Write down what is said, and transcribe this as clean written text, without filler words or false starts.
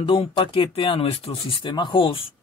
Un paquete a nuestro sistema host.